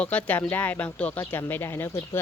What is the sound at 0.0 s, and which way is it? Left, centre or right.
Speech, centre.